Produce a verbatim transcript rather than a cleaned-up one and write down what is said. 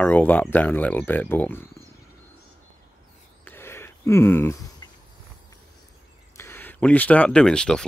Narrow that down a little bit, but hmm. When you start doing stuff